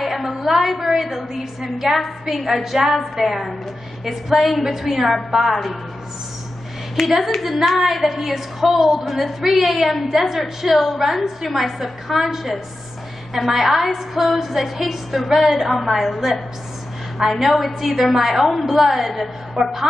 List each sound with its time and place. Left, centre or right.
0.0 s a woman's voice: centre
7.4 s a woman's voice: centre